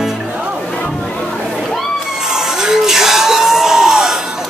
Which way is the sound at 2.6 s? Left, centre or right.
Centre.